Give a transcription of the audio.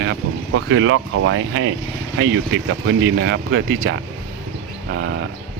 นะครับผมก็คือล็อกเอาไว้ให้อยู่ติดกับพื้นดินนะครับ เพื่อที่จะ